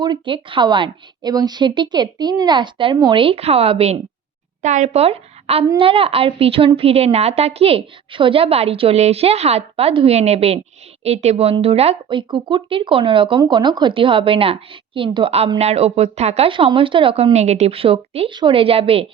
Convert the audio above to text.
কুকুরকে খাওয়ান এবং সেটিকে 3 রাস্তার মোড়েই খাওয়াবেন। তারপর আপনারা আর পিছন ফিরে না তাকিয়ে সোজা বাড়ি চলে এসে হাত পা ধুয়ে নেবেন। এতে বন্ধুরা ওই কুকুরটির কোনো রকম কোনো ক্ষতি হবে না, কিন্তু আপনার ওপর থাকা সমস্ত রকম নেগেটিভ শক্তি সরে যাবে।